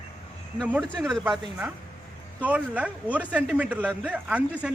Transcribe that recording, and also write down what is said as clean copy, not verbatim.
இந்த முடிச்சுங்கிறது பார்த்தீங்கன்னா தோலில் 1 சென்டிமீட்டர்லேருந்து 5